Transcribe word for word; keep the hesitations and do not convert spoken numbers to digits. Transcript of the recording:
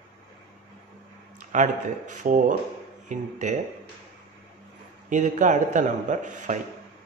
அடுத்து four into இதுக்கு அடுத்த நம்பர் ஃபைவ்.